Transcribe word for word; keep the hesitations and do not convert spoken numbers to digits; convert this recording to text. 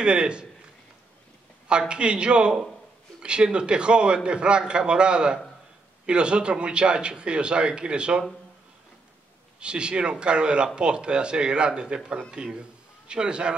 Líderes, a quien yo, siendo usted joven de franja morada, y los otros muchachos que ellos saben quiénes son, se hicieron cargo de la posta de hacer grande este partido. Yo les agradezco.